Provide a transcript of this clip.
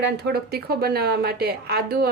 થોડોક તીખો બનાવવા માટે આદુ.